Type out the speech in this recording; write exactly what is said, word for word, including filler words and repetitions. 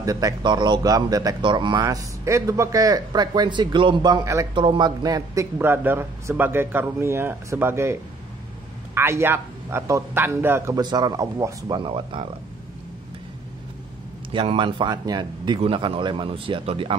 Detektor logam, detektor emas, itu pakai frekuensi gelombang elektromagnetik, brother, sebagai karunia, sebagai ayat atau tanda kebesaran Allah Subhanahu wa taala yang manfaatnya digunakan oleh manusia atau diambil.